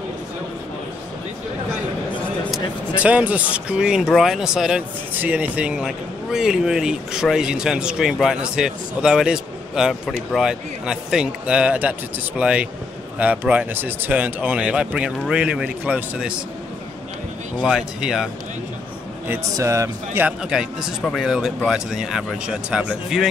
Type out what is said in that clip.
In terms of screen brightness, I don't see anything like really, really crazy in terms of screen brightness here, although it is pretty bright, and I think the adaptive display brightness is turned on. If I bring it really, really close to this light here, it's, yeah, okay, this is probably a little bit brighter than your average tablet. Viewing